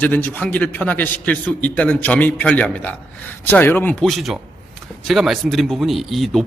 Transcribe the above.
언제든지 환기를 편하게 시킬 수 있다는 점이 편리합니다. 자, 여러분 보시죠. 제가 말씀드린 부분이 이